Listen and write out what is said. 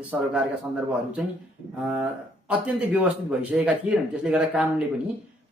सरोकारका सन्दर्भहरू चाहिँ अत्यन्तै व्यवस्थित भइसकेका थिएनन्। त्यसले गर्दा कानुनले पनि।